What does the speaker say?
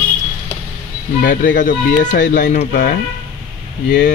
Battery का जो BSI line होता है ये।